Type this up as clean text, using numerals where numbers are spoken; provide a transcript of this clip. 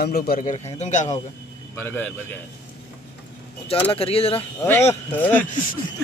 हम लोग बर्गर खाएंगे, तुम क्या खाओगे? Burger burger. उजाला करिए जरा।